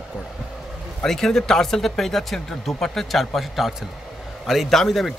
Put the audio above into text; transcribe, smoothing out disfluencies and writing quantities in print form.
করা। আর এখানে যে টার্সেলটা পেয়ে যাচ্ছেন, এটা দোপাট্টার চারপাশে টার্সেল। আর এই দামি দামি।